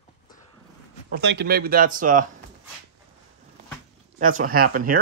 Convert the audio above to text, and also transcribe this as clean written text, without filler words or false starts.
We're thinking maybe that's what happened here.